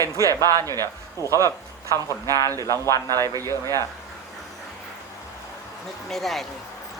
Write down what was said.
เป็นผู้ใหญ่บ้านอยู่เนี่ย ปู่เขาแบบทำผลงานหรือรางวัลอะไรไปเยอะไหมอะ นึกไม่ได้เลย